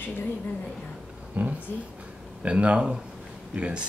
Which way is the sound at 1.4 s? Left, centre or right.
Right.